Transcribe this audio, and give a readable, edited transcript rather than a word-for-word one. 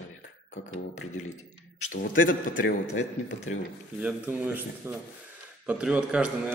Как его определить? Что вот этот патриот, а этот не патриот. Я думаю, что патриот каждый, наверное,